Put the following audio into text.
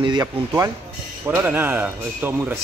Idea puntual? Por ahora nada, es todo muy reciente.